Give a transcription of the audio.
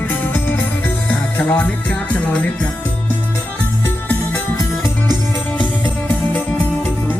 ชะลอนิดครับชะลอนิดครับ